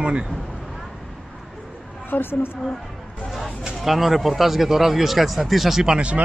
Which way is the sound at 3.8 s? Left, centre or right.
Centre.